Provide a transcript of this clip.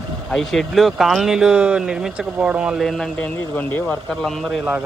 ఈ షెడ్లు కాలనీలు నిర్మించకపోవడం వల్ల ఏంటంటే ఇదిగోండి వర్కర్లు అందరూ ఇలాగా.